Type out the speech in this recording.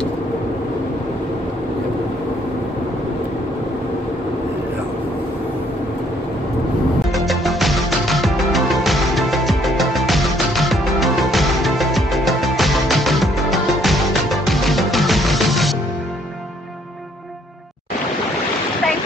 Yeah.